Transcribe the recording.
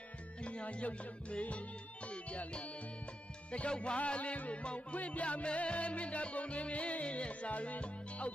အညာရုပ်ရုပ်မေးကြလိမ့်မယ်။ တကောက်ဖွာလေးကိုမောင်ဖွင့်ပြမယ်။ မင်းတပုံတွေမင်းရဲ့စာတွေအောက်။